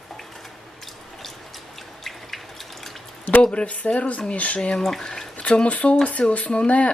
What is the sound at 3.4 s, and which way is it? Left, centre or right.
Speech, left.